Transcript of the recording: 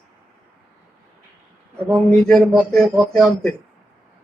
এবং নিজের মতে পথে আনতে।